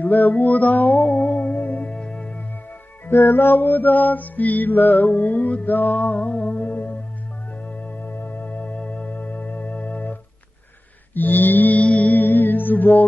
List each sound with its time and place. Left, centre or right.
0.0 s mantra: left
1.9 s music: centre
3.1 s mantra: left
7.6 s music: left
8.7 s organ: left
11.1 s mantra: left
11.8 s music: left